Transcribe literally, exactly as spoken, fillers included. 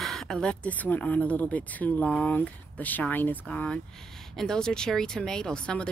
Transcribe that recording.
I left this one on a little bit too long. The shine is gone. And those are cherry tomatoes. Some of the